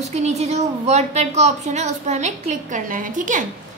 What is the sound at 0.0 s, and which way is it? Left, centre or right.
A woman's voice, right.